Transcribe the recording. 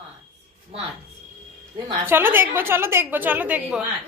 মাছ। চলো দেখবো, চলো দেখবো, চলো দেখবো।